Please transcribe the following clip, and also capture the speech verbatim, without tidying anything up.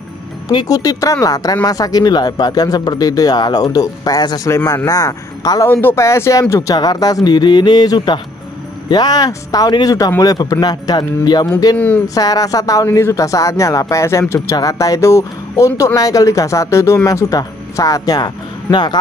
Ngikuti tren lah, tren masa kini lah, hebat kan seperti itu ya kalau untuk P S S Sleman. Nah, kalau untuk P S I M Yogyakarta sendiri ini sudah ya tahun ini sudah mulai bebenah, dan ya mungkin saya rasa tahun ini sudah saatnya lah P S I M Yogyakarta itu untuk naik ke Liga satu itu memang sudah saatnya. Nah,